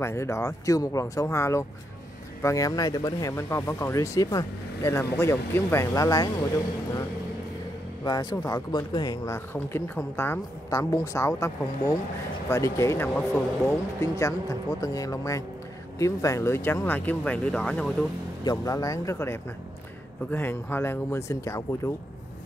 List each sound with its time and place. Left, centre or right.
0.0 s speech: left
3.3 s speech: left
4.8 s speech: left
5.9 s speech: left
8.0 s speech: left
9.2 s speech: left
10.7 s speech: left; by 18.0 s centre
18.4 s speech: left